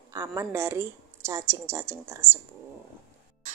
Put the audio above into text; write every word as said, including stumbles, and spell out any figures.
aman dari cacing-cacing tersebut.